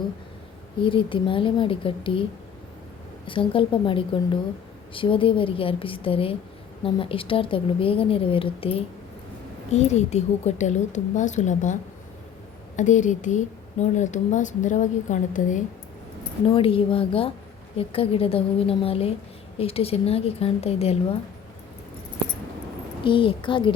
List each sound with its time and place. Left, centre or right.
0.8 s a woman's voice: centre
3.2 s a woman's voice: left
23.0 s a woman's voice: centre